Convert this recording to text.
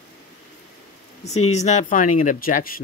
See, he's not finding it objectionable.